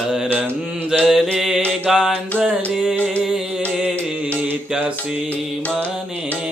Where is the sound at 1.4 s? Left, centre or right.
Centre.